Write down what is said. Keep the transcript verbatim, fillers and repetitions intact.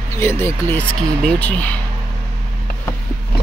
ये देख ली इसकी बैटरी।